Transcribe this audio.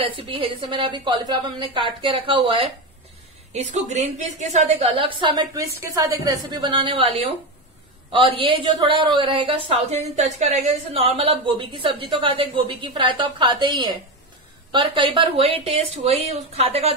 Recipe है। जैसे मैंने अभी कॉलीफ्लावर हमने काट के रखा हुआ है, इसको ग्रीन पीस के साथ एक अलग सा मैं ट्विस्ट के साथ एक रेसिपी बनाने वाली हूँ। और ये जो थोड़ा रहेगा south Indian touch का रहेगा। जैसे नॉर्मल आप गोभी की सब्जी तो खाते हैं, गोभी की फ्राई तो आप खाते ही हैं, पर कई बार वही टेस्ट वही खाते खाते।